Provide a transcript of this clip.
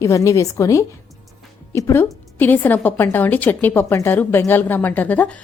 ఇవన్నీ వేసుకొని ఇప్పుడు తినేసిన పప్పు అంటామండి, చట్నీ పప్పు అంటారు, బెంగాల్ గ్రామ్ అంటారు కదా.